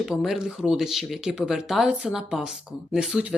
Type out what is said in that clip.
Померлих родичів, які повертаються на Пасху, несуть.